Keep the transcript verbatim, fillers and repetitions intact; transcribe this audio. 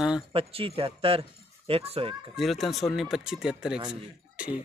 हाँ। पच्ची तिहत्तर एक सौ एक। जीरो तीन सौ उन्नीस पच्ची तिहत्तर एक सौ। ठीक।